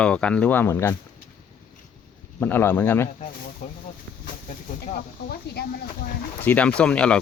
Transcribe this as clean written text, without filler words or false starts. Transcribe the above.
ร่อยกว่ากันหรือว่าเหมือนกัน มันอร่อยเหมือนกันไหม ถ้าบางคนเขาก็มันเป็นที่คนชอบ เขาว่าสีดำมันอร่อยกว่านะ สีดำส้มนี่อร่อย